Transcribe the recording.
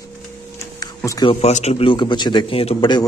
उसके बाद pastel blue के बच्चे देखें, ये तो बड़े हो।